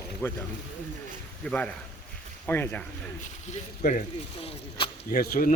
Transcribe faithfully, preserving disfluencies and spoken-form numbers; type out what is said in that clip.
오거든. 이봐라, 홍 회장. 그래. 예수는.